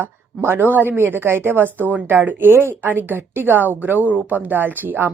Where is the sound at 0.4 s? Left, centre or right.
Right.